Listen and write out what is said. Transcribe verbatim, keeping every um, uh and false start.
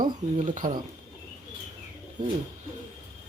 এগুলো খারাপ। হুম।